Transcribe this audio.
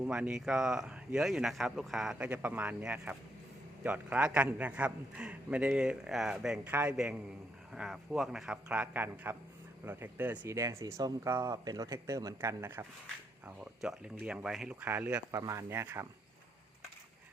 มานี้ก็เยอะอยู่นะครับ ลูกค้าก็จะประมาณเนี้ยครับ จอดคล้ากันนะครับ ไม่ได้แบ่งค่ายแบ่งพวกนะครับคล้ากันครับรถแทรกเตอร์สีแดงสีส้มก็เป็นรถแทรกเตอร์เหมือนกันนะครับ เอาจอดเรียงๆไว้ให้ลูกค้าเลือกประมาณเนี้ยครับ